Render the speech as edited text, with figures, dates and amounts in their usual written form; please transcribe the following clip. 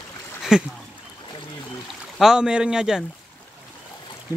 Oo, meron nga dyan.